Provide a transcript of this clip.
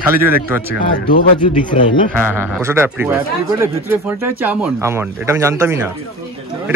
খালি চোখে দেখতে পাচ্ছি এখান থেকে। दो बाजू दिख रहा है ना। হ্যাঁ হ্যাঁ হ্যাঁ, ওটা অ্যাপ্রিকট। অ্যাপ্রিকটের ভিতরে ফলটা হচ্ছে আমন্ড। আমন্ড, এটা আমি জানতামই না।